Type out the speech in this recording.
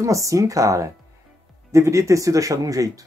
Mesmo assim, cara, deveria ter sido achado um jeito.